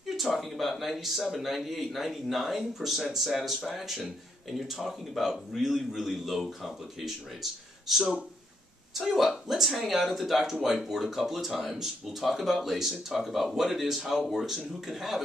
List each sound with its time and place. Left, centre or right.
0.0 s speech: centre
8.0 s speech: right
8.9 s speech: centre